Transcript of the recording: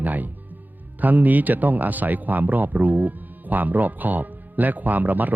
ใน ทั้งนี้จะต้องอาศัยความรอบรู้ ความรอบคอบ และความระมัด